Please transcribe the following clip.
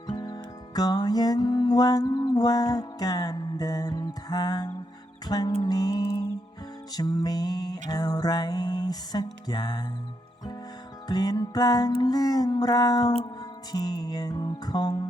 ก็ยังหวังว่าการเดินทางครั้งนี้ จะมีอะไรสักอย่าง เปลี่ยนแปลงเรื่องราวที่ยังคง